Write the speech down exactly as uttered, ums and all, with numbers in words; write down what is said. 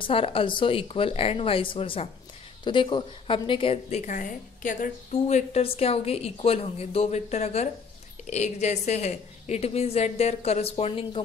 Are also equal and vice versa. तो देखो, हमने क्या देखा है कि अगर टू वेक्टर्स क्या होंगे, इक्वल होंगे, दो वेक्टर अगर एक जैसे है, it means that their corresponding.